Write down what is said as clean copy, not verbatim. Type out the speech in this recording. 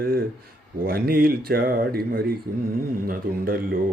വന്നിയിൽ ചാടി മരിക്കുന്നതുണ്ടല്ലോ.